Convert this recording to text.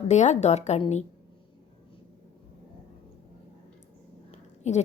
দেওয়ার দরকার নেই। এই যে।